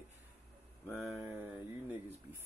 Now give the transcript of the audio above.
Man, you niggas be